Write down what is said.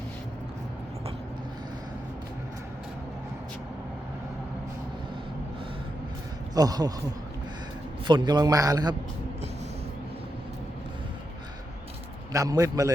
โอ้โห ฝนกำลังมาแล้วครับ ดำมืดมาเลย